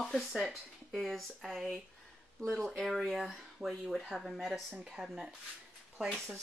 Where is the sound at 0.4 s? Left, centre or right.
Centre.